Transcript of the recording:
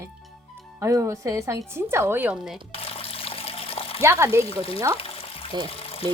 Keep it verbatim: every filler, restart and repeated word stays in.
아유, 세상에 진짜 어이없네. 야가 맥이거든요. 네.